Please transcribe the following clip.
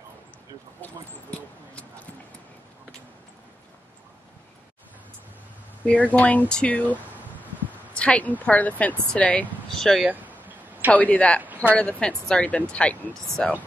We are going to tighten part of the fence today. Show you how we do that. Part of the fence has already been tightened, so.